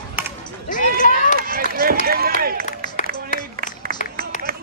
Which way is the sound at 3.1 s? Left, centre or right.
Right.